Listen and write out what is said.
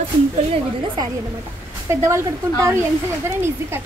సింపుల్గా ఈ విధంగా శారీ అనమాట. పెద్దవాళ్ళు కట్టుకుంటారు, యంగ్స్ ఎవరైనా ఈజీ.